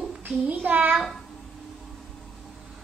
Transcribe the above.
Khí gạo.